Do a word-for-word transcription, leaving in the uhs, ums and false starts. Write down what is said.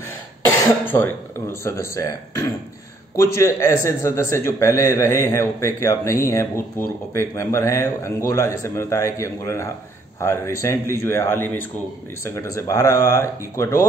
Sorry सदस्य हैं। कुछ ऐसे सदस्य जो पहले रहे हैं ओपेक के, अब नहीं हैं, भूतपूर्व ओपेक मेंबर हैं। अंगोला, जैसे मैंने बताया कि अंगोला ने हाल रिसेंटली जो है हाल ही में इसको इस संगठन से बाहर आया। इक्वाडोर।